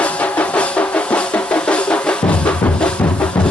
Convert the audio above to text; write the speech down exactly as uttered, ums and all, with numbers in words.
(no speech)